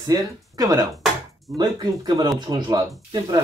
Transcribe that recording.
Ser camarão. Meio quilo de camarão descongelado, temperar.